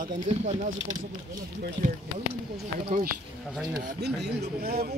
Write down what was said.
Coach.